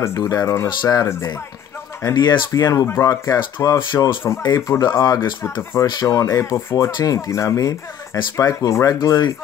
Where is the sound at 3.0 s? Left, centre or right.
Left.